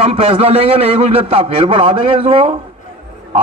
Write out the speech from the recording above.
हम फैसला लेंगे, नहीं कुछ लेता फिर बढ़ा देंगे इसको।